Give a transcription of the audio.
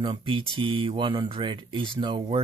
On PT100 is not working.